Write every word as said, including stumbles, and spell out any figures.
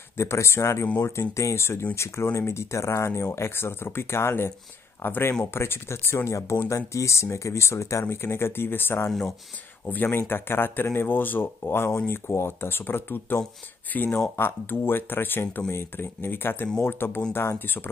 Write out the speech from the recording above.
depressionario molto intenso e di un ciclone mediterraneo extratropicale. Avremo precipitazioni abbondantissime che, visto le termiche negative, saranno ovviamente a carattere nevoso a ogni quota, soprattutto fino a duecento trecento metri. Nevicate molto abbondanti soprattutto.